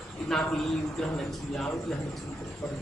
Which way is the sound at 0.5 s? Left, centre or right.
Centre.